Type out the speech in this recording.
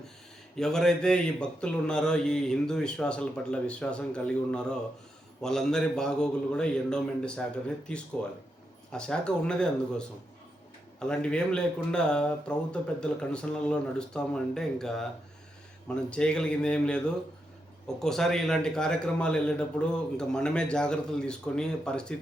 ఎవరైతే ఈ భక్తులు ఉన్నారో, ఈ హిందూ విశ్వాసాల పట్ల విశ్వాసం కలిగి ఉన్నారో వాళ్ళందరి బాగోగులు కూడా ఈ ఎండోమెంట్ శాఖ అనేది తీసుకోవాలి. ఆ శాఖ ఉన్నదే అందుకోసం. అలాంటివి ఏం లేకుండా ప్రభుత్వ పెద్దల కనుసన్నల్లో నడుస్తాము అంటే ఇంకా మనం చేయగలిగింది ఏం లేదు. ఒక్కోసారి ఇలాంటి కార్యక్రమాలు వెళ్ళేటప్పుడు ఇంకా మనమే జాగ్రత్తలు తీసుకొని పరిస్థితి.